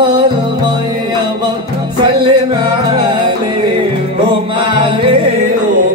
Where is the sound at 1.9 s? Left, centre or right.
Centre.